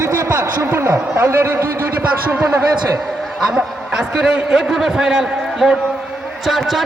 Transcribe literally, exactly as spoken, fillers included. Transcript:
দ্বিতীয় পাক সম্পূর্ণ, অলরেডি দুই দুইটি পাক সম্পূর্ণ হয়েছে। আজকের এই এক গ্রুপের ফাইনাল মোট চার চার।